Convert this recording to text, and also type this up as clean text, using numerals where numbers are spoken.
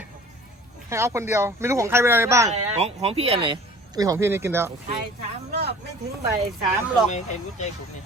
ให้เอาคนเดียว ไม่รู้ของใครเป็นอะไรบ้าง ของพี่อันไหน นี่ของพี่นี่กินแล้ว บ่าย 3รอบไม่ถึงบ่าย 3หรอก ทำไมใครรู้ใจผมเนี่ย